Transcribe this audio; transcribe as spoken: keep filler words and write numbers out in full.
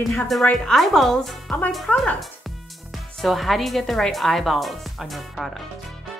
Didn't have the right eyeballs on my product. So how do you get the right eyeballs on your product?